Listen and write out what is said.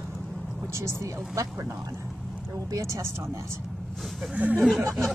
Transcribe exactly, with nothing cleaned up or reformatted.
Which is the olecranon. There will be a test on that.